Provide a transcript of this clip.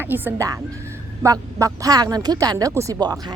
อีสันดาน บักภาคนั่นคือกันเด้อ กูสิบอกให้